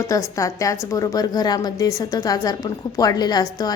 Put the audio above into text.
असतात. त्याचबरोबर घरामध्ये सतत आजारपण खूप वाढलेला असतो.